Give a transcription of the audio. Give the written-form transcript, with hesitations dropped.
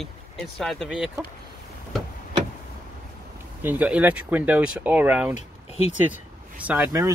Inside the vehicle, you've got electric windows all round, heated side mirrors.